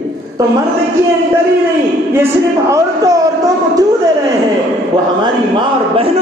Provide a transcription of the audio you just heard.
तो मर्द की एंट्री नहीं, ये सिर्फ औरतों को क्यों दे रहे हैं? वो हमारी माँ और बहनों।